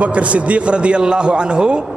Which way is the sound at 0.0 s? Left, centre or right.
Right.